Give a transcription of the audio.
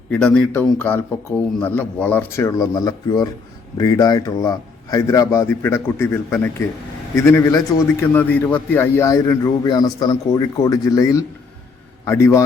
ഇടനീട്ടവും കാൽപ്പൊക്കവും നല്ല വളർച്ചയുള്ള നല്ല പ്യുവർ ബ്രീഡായിട്ടുള്ള ഹൈദരാബാദി പിടക്കുട്ടി വിൽപ്പനയ്ക്ക്. ഇതിന് വില ചോദിക്കുന്നത് 25,000 രൂപയാണ്. സ്ഥലം കോഴിക്കോട് ജില്ലയിൽ.